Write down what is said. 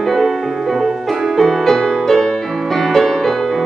(no speech)